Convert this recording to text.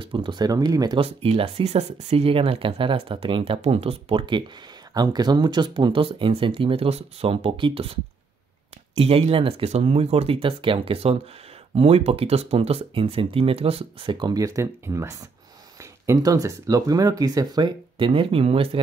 3.0 milímetros y las sisas sí llegan a alcanzar hasta 30 puntos, porque aunque son muchos puntos, en centímetros son poquitos. Y hay lanas que son muy gorditas que aunque son muy poquitos puntos, en centímetros se convierten en más. Entonces, lo primero que hice fue tener mi muestra.